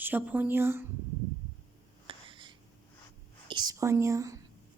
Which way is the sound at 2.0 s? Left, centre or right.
Centre.